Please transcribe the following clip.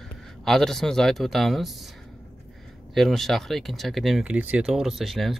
Adresimizni aytib o'tamiz. Termiz shahri, 2-akademik litsey to'g'risida ishlaymiz.